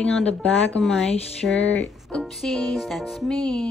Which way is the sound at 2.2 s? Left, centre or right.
Centre.